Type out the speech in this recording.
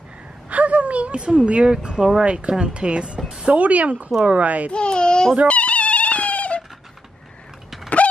Hug me. Some weird chloride kind of taste. Sodium chloride. Oh, they're.